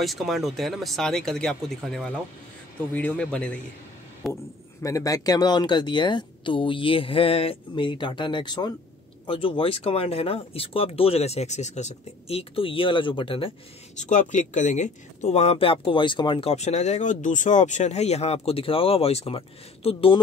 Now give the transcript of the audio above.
Voice command होते हैं ना, मैं सारे करके आपको दिखाने वाला हूँ, तो वीडियो में बने रहिए। तो मैंने back camera on कर दिया है। तो ये है मेरी टाटा नेक्सॉन, और जो वॉइस कमांड है ना, इसको आप दो जगह से एक्सेस कर सकते हैं। एक तो ये वाला जो बटन है, इसको आप क्लिक करेंगे तो वहाँ पे आपको वॉइस कमांड का ऑप्शन आ जाएगा, और दूसरा ऑप्शन है यहाँ आपको दिख रहा होगा वॉइस कमांड। तो दोनों।